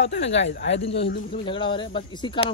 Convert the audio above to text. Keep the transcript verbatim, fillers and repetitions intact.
होता है ना गाइस, आए दिन जो हिंदू मुस्लिम में झगड़ा हो रहा है, बस इसी कारण।